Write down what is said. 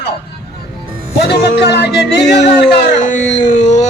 பொதுமக்களாகிய நீங்கள் தான் காரணம்.